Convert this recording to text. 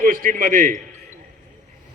गोष्टींमध्ये.